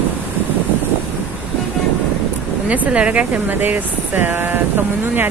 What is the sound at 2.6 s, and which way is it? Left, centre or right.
Speech, right.